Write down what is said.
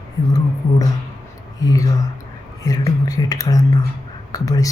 ಇವರು ಕೂಡ ಈಗ 2 ವಿಕೆಟ್ಗಳನ್ನು ಕಬಳಿಸಿ.